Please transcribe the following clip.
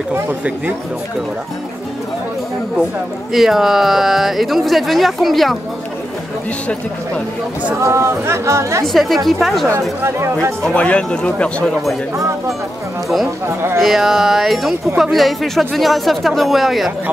Contrôle technique, donc voilà. Bon. Et donc vous êtes venu à combien? 17 équipages. 17 équipages? Oui, en moyenne de 2 personnes en moyenne. Bon. Et donc pourquoi vous avez fait le choix de venir à Sauveterre de Rouergue?